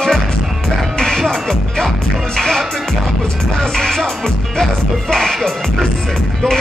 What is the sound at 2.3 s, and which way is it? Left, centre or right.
Speech, centre.